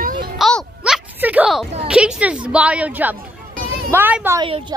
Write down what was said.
Oh, let's go! Kingston's Mario jump. My Mario jump.